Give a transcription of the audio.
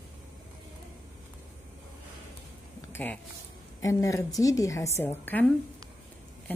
Oke, energi dihasilkan.